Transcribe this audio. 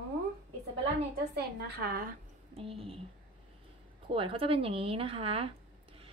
Isabella Nature Scent นะคะ นี่ ขวดเขาจะเป็นอย่างนี้นะคะ